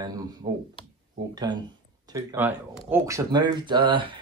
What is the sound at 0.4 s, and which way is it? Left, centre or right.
Speech, right.